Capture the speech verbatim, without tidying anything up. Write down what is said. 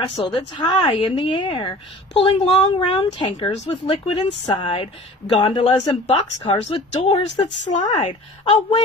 Trestle that's high in the air, pulling long round tankers with liquid inside, gondolas and boxcars with doors that slide. Away.